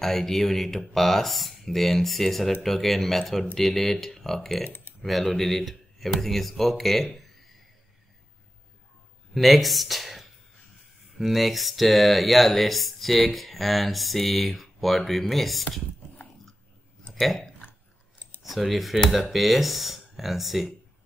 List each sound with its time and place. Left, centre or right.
0.0 s speech: centre
4.6 s typing: left
5.0 s speech: centre
9.3 s speech: centre
17.1 s speech: centre